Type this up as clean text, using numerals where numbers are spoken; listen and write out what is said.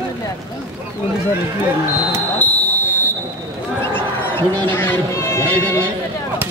पुनः नम्बर होराइजनलाई।